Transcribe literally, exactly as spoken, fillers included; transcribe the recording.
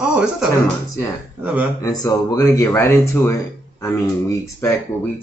Oh, it's not that bad. ten months, yeah. Not that bad. And so we're gonna get right into it. I mean, we expect what we